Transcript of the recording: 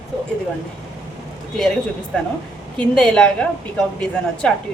So ఇదిగోండి, క్లియర్గా చూపిస్తాను. కింద ఇలాగా పీకాక్ డిజైన్ వచ్చి అటు.